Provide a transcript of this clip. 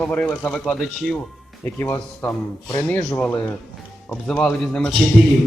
Говорили за викладачів, які вас там принижували, обзивали різними Вчителів.